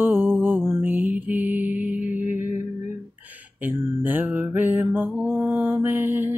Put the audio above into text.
Hold me dear, in every moment.